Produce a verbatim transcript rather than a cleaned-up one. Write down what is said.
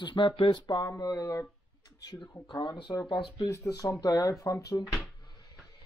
Det smager bedst bare med chili con carne, så jeg vil bare spise det, som det er i fremtiden.